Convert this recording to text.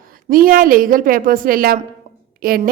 നീ ആ ലീഗൽ പേപ്പേഴ്സിലെല്ലാം എന്നെ